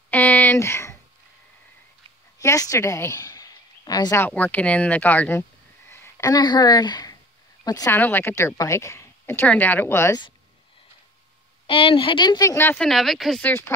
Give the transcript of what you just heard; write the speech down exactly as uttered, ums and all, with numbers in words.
And yesterday, I was out working in the garden and I heard what sounded like a dirt bike. It turned out it was. And I didn't think nothing of it because there's